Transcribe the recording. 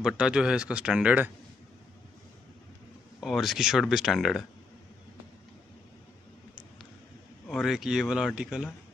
दुपट्टा जो है इसका स्टैंडर्ड है और इसकी शर्ट भी स्टैंडर्ड है। और एक ये वाला आर्टिकल है।